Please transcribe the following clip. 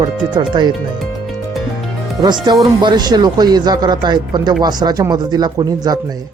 वरती चढता येत नाही. रस्त्यावरून बरेचसे लोक ये जा करत आहेत, पण त्या वासराच्या मदतीला कोणीच जात नाही.